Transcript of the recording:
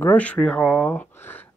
Grocery haul.